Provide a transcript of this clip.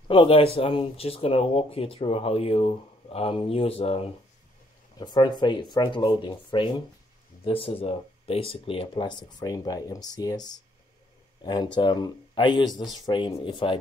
Hello guys, I'm just gonna walk you through how you use a front loading frame. This is basically a plastic frame by MCS, and I use this frame if I